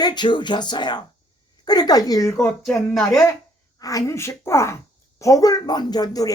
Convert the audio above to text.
지으셨어요. 그러니까 일곱째 날에 안식과 복을 먼저 누려.